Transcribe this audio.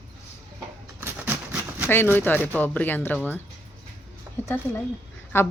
ಕೈ ನೋಯ್ತಾವ್ರಿಪ್ಪ ಒಬ್ರಿಗೆ ಅಂದ್ರವು. ಹೆಚ್ಚಾತಿಲ್ಲ ಈಗ.